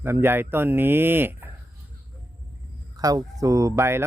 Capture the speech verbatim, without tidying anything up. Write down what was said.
ลำไยต้นนี้ เข้าสู่ใบแล้ว